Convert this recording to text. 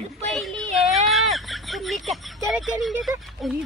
पहली है। तुमने क्या चले चले तो। अरे।